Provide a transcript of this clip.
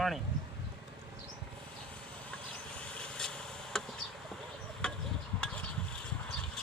પાણી.